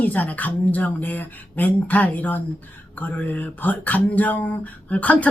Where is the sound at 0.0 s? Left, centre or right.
Left.